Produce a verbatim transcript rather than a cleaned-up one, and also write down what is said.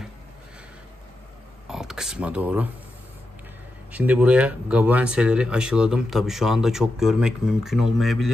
Alt kısma doğru. Şimdi buraya gabuenseleri aşıladım. Tabi şu anda çok görmek mümkün olmayabilir.